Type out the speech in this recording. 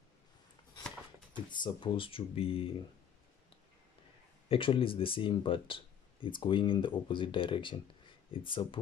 It's supposed to be, actually it's the same, but it's going in the opposite direction. It's supposed